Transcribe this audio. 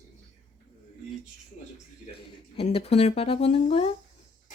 이 추추마저 불길한 느낌. 핸드폰을 바라보는 거야?